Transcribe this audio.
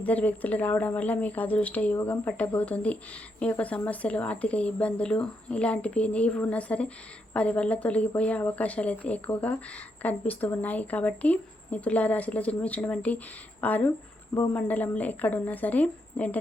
ఇద్దరు వ్యక్తులు రావడం వల్ల మీకు అదృష్ట యోగం పట్టబోతుంది. మీ యొక్క సమస్యలు, ఆర్థిక ఇబ్బందులు ఇలాంటివి ఏవి ఉన్నా సరే వారి వల్ల తొలగిపోయే అవకాశాలు అయితే ఎక్కువగా కనిపిస్తూ ఉన్నాయి. కాబట్టి మీ తులారాశిలో జన్మించినటువంటి వారు భూమండలంలో ఎక్కడున్నా సరే వెంటనే.